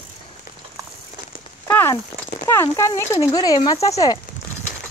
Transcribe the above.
Kan, kan, kan, ikuni guri mach ase.